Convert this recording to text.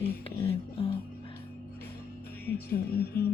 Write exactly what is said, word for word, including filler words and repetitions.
Of.